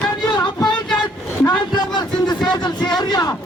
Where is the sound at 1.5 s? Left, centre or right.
Left.